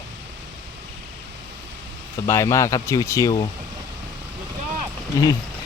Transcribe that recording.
สบายมากครับ ชิวๆ